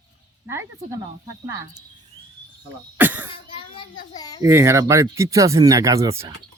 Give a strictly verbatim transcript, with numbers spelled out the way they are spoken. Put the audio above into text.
নাই তো কেন থাক না। এ হেরা বাড়িতে কিচ্ছু আছেন না গাছ গাছা।